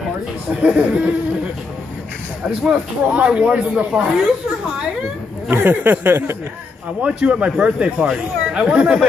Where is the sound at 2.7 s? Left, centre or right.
Centre.